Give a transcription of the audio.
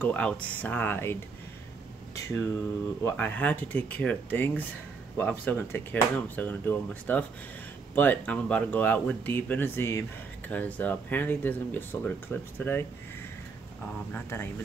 Go outside to, well, I had to take care of things. Well, I'm still gonna take care of them. I'm still gonna do all my stuff. But I'm about to go out with Deep and Azeem because apparently there's gonna be a solar eclipse today. Not that I even